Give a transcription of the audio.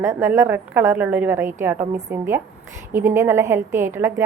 നല്ല red കളറിലുള്ളൊരു variety ആട്ടോ miss India. ഇതിന്റെ നല്ല ഹെൽത്തി ആയിട്ടുള്ള.